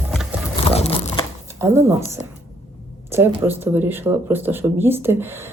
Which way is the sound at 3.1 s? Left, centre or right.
Centre.